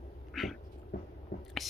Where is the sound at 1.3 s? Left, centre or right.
Left.